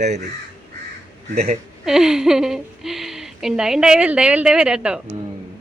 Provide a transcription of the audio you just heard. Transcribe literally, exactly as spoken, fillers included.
എന്തേ? ഉണ്ടായി ഉണ്ടായി വലുതായി വലുതായി വരാട്ടോ. ഉം.